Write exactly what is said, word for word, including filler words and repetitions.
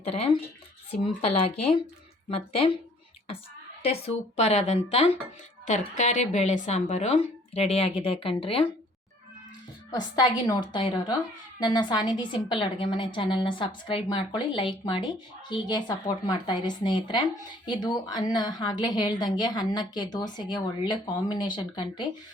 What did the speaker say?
ಸಿಂಪಲಾಗಿ ಮತ್ತು ಅಷ್ಟೇ ಸೂಪರಾದಂಥ ತರಕಾರಿ ಬೇಳೆ ಸಾಂಬಾರು ರೆಡಿಯಾಗಿದೆ ಕಣ್ರಿ. ಹೊಸ್ದಾಗಿ ನೋಡ್ತಾ ಇರೋರು ನನ್ನ ಸಾನಿಧಿ ಸಿಂಪಲ್ ಅಡುಗೆ ಮನೆ ಚಾನಲ್ನ ಸಬ್ಸ್ಕ್ರೈಬ್ ಮಾಡ್ಕೊಳ್ಳಿ, ಲೈಕ್ ಮಾಡಿ, ಹೀಗೆ ಸಪೋರ್ಟ್ ಮಾಡ್ತಾಯಿರಿ ಸ್ನೇಹಿತರೆ. ಇದು ಅನ್ನ ಆಗಲೇ ಹೇಳ್ದಂಗೆ ಅನ್ನಕ್ಕೆ ದೋಸೆಗೆ ಒಳ್ಳೆ ಕಾಂಬಿನೇಷನ್ ಕಣ್ರಿ.